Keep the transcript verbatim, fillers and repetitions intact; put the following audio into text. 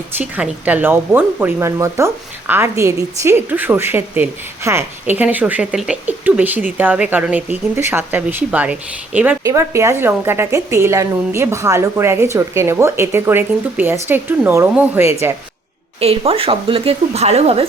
দিচ্ছি খানিকটা লবণ পরিমাণ মতো, আর দিয়ে দিচ্ছি একটু সর্ষের তেল। হ্যাঁ, এখানে সর্ষের তেলটা একটু বেশি দিতে হবে, কারণ এতেই কিন্তু স্বাদটা বেশি বাড়ে। এবার এবার পেঁয়াজ লঙ্কাটাকে তেল আর নুন দিয়ে ভালো করে আগে চটকে নেব, এতে করে কিন্তু পেঁয়াজটা একটু নরমও হয়ে যায়। এরপর সবগুলোকে খুব ভালোভাবে।